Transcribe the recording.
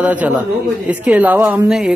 पता चला। इसके अलावा हमने।